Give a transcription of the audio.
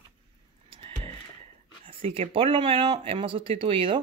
Así que por lo menos hemos sustituido.